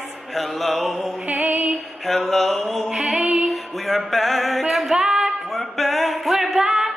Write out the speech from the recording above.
Hello. Hey. Hello. Hey. We are back. We're back. We're back. We're back.